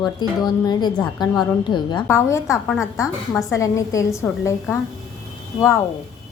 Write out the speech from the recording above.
वरती 2 मिनिट झाकण मारून ठेवूया. पाहूयात आपण आता मसाल्यांनी तेल सोडलंय का. वाव.